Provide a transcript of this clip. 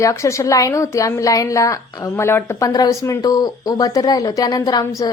अक्षरशः लाईन होती. आम्ही लाईनला मला वाटतं 15-20 मिनिटं उभा तर राहिलो. त्यानंतर आमचं.